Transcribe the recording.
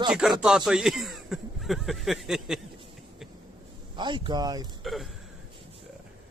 Ті картатої. Ай кайф.